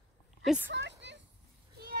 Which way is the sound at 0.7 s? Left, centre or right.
Right.